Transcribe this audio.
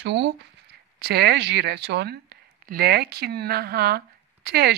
تاجرة لكنها.